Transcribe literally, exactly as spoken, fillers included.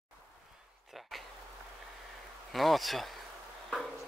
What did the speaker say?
Так. Ну вот все.